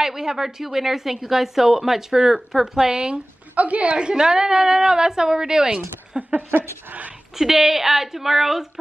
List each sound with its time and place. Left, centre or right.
0.0 s speech: centre
3.5 s a woman's voice: right
3.9 s a woman's voice: right
6.1 s a sound: right
7.3 s speech: centre